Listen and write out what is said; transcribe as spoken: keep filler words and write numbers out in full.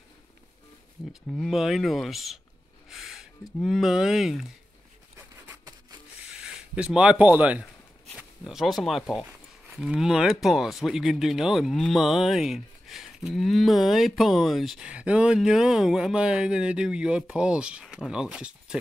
It's mine. It's mine. It's my paw then. That's also my paw. My paws. What you gonna do now is mine. My paws. Oh no, what am I gonna do with your paws? Oh no, let's just take.